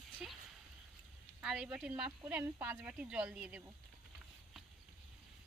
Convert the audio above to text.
আর এই বাটির মাপ করে আমি 5 বাটি জল দিয়ে দেব।